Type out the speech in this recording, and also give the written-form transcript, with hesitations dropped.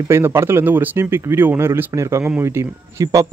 இப்போ இந்த படத்துல இருந்து ஒரு sneak peek video ஒன்று ரிலீஸ் பண்ணியிருக்காங்க movie team. Hip hop.